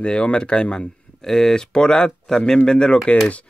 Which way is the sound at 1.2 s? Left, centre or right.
Centre.